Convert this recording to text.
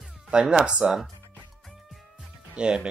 timelapsa. Nie wiem.